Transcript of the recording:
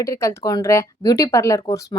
ಕಲ್ತ್ಕೊಂಡ್ರೆ beauty parlour course.